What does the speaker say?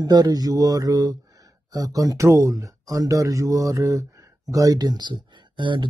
Under your control, under your guidance, and.